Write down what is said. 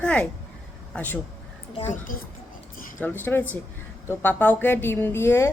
খায়? আসো, জল তেষ্টা পেয়েছে। তো পাপা ওকে ডিম দিয়ে।